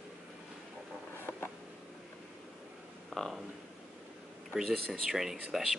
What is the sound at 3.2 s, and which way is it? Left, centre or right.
Speech, centre.